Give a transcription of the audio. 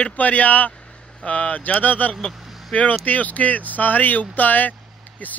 पर या ज़्यादातर पेड़ होती है उसके सहारे ही उगता है। इस।